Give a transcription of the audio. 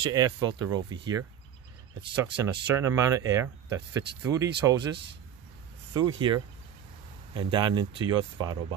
Your air filter over here. It sucks in a certain amount of air that fits through these hoses, through here, and down into your throttle body.